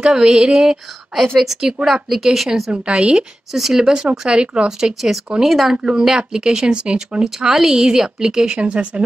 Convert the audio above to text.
ఇంకా వేరే ఎఫెక్ట్స్కి కూడా అప్లికేషన్స్ ఉంటాయి. సో సిలబస్ని ఒకసారి క్రాస్ చెక్ చేసుకొని దాంట్లో ఉండే అప్లికేషన్స్ నేర్చుకోండి. చాలా ఈజీ అప్లికేషన్స్ అసలు.